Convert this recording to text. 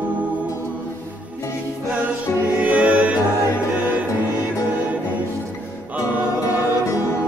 Ich verstehe deine Wege nicht, aber du.